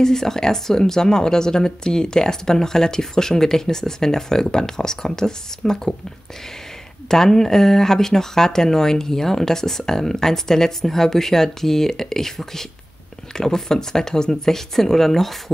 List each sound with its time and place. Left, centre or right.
0.0 s speech: centre
7.1 s speech: centre